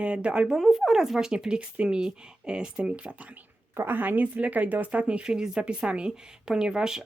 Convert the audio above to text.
Do albumów oraz właśnie plik z tymi kwiatami. Aha, nie zwlekaj do ostatniej chwili z zapisami, ponieważ